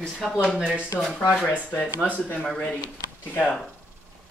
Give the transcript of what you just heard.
There's a couple of them that are still in progress, but most of them are ready to go.